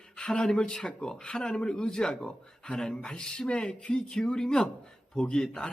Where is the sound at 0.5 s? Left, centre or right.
Left.